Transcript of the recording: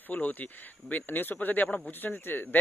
ହେଉଛି। News paper ଯଦି ଆପଣ ବୁଝୁଛନ୍ତି।